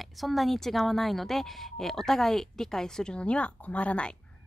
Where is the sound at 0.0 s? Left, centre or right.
Centre.